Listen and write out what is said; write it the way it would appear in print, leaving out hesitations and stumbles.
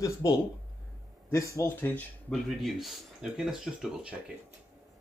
This bulb, this voltage will reduce. Okay, let's just double check it.